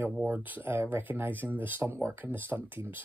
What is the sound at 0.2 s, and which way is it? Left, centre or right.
Speech, right.